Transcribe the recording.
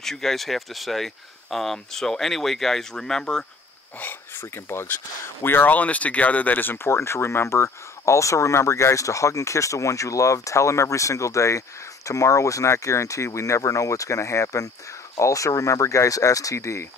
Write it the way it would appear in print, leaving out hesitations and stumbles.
You guys have to say. So anyway, guys, remember, oh, freaking bugs. We are all in this together. That is important to remember. Also remember, guys, to hug and kiss the ones you love. Tell them every single day. Tomorrow is not guaranteed. We never know what's going to happen. Also remember, guys, STD.